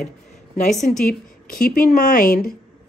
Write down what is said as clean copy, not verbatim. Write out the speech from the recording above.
Nice and deep. Keep in mind